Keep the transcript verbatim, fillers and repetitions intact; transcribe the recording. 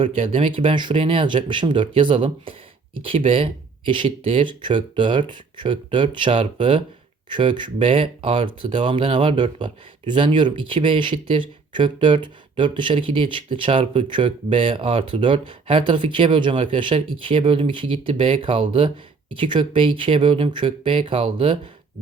dört geldi. Demek ki ben şuraya ne yazacakmışım? dört yazalım. iki B eşittir kök dört. Kök dört çarpı kök B artı devamda ne var? dört var. Düzenliyorum. iki B eşittir kök dört. dört dışarı iki diye çıktı, çarpı kök B artı dört. Her tarafı ikiye böleceğim arkadaşlar. ikiye böldüm, iki gitti, B kaldı. iki kök B ikiye böldüm, kök B kaldı.